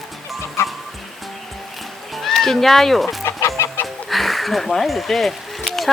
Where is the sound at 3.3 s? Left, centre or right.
Left.